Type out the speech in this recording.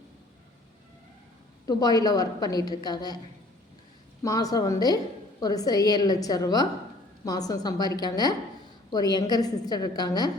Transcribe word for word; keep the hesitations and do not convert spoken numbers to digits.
துபாயில் ஒர்க் பண்ணிகிட்ருக்காங்க. மாதம் வந்து ஒரு ஏழு லட்சம் ரூபா மாதம் சம்பாதிக்காங்க. ஒரு யங்கர் சிஸ்டர் இருக்காங்க.